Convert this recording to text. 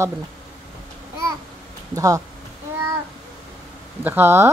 ଦେଖ। ଦେଖ।